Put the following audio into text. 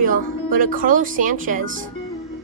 But a Carlos Sanchez.